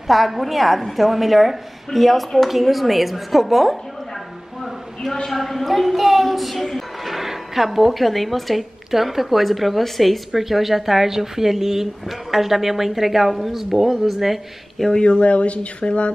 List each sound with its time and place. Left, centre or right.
0.1 s a woman's voice: centre
5.3 s speech: centre
7.2 s a woman's voice: centre
15.0 s speech: left